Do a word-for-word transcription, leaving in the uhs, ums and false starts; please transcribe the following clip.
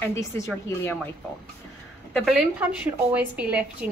And this is your helium waveform. The balloon pump should always be left in.